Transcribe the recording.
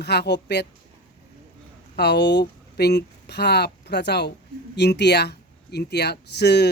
568 เขาเป็นภาพพระเจ้าอินเดีย อินเดีย ชื่